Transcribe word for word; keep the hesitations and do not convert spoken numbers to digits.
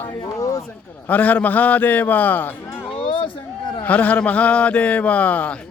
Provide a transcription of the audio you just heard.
Hara Hara Mahadeva, Hara Hara Mahadeva.